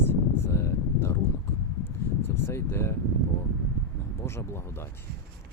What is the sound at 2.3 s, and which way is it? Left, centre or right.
Speech, left.